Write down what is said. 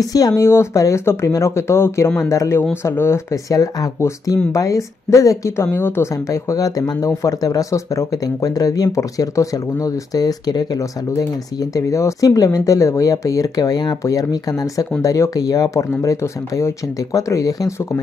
Y sí amigos, para esto primero que todo quiero mandarle un saludo especial a Agustín Báez. Desde aquí tu amigo Tu Senpai Juega te manda un fuerte abrazo, espero que te encuentres bien. Por cierto, si alguno de ustedes quiere que lo salude en el siguiente video, simplemente les voy a pedir que vayan a apoyar mi canal secundario que lleva por nombre Tu Senpai 84 y dejen su comentario.